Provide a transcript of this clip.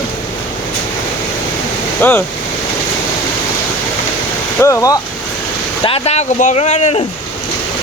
เออ เออ เพราะ ตาก็บอกแล้วนั่นน่ะ